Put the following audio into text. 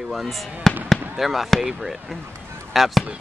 Ones. They're my favorite. Absolute.